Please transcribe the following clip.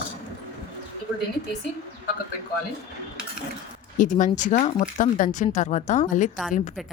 ఇప్పుడు దీన్ని తీసి పక్కకు పెట్టుకోవాలి. ఇది మంచిగా మొత్తం దంచిన తర్వాత మళ్ళీ తాలింపు పెట్టాలి.